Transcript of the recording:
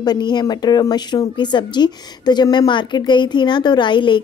बनी है मटर और मशरूम की सब्जी। तो जब मैं मार्केट गई थी ना तो राई ले।